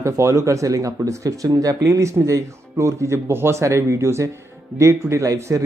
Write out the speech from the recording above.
पे फॉलो कर सकते, लिंक आपको डिस्क्रिप्शन में जाए, प्लेलिस्ट में जाइए, एक्सप्लोर कीजिए, बहुत सारे वीडियोस हैं day to day life से।